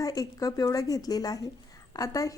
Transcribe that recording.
1 cup एवढा घेतलेला आहे. आता.